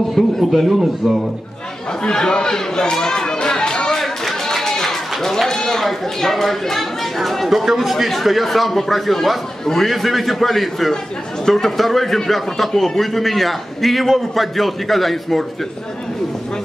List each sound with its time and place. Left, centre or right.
0.4 s a man's voice: centre
0.7 s speech: centre
2.0 s chatter: left
4.0 s a sound: centre
6.2 s speech: centre
7.4 s a man's voice: centre